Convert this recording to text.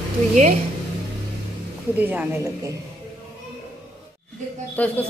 तो ये खुद ही जाने लग गई। तो इसको।